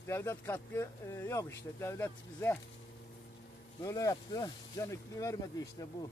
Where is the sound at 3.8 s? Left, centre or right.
Centre.